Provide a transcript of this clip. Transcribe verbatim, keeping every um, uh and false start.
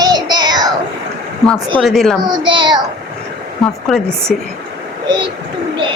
দাও। মাফ করে দিলাম। দাও। মাফ করে দিচ্ছি। একটু।